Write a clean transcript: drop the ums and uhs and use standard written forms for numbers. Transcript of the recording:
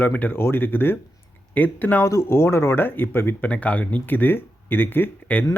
Kilometre ஓடி இருக்குது. எத்தனாவது ஓனரோட இப்போ விற்பனைக்காக நிற்குது. இதுக்கு என்ன